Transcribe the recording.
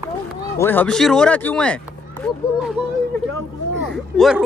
ओए हबशी रो रहा क्यों है? ओए।